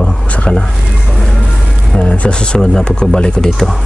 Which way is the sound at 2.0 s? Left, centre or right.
Left.